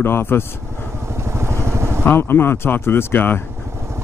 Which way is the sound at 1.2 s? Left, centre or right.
Right.